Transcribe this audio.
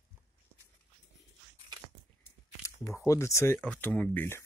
Виходить цей автомобіль.